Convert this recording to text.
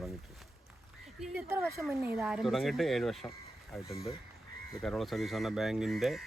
തുടങ്ങിയിട്ട്. എത്ര വർഷം മുന്നേ ഇത് ആരംഭിച്ചത്? തുടങ്ങിയിട്ട് 7 വർഷം ആയിട്ടുണ്ട്. ഇത് കേരള സർവീസ് സഹകരണ ബാങ്കിന്റെ.